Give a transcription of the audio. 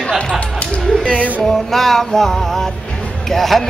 মন আমার কেন।